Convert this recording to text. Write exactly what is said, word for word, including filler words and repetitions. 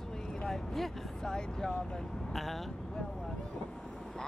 Like Yeah. side job and Uh-huh. well uh,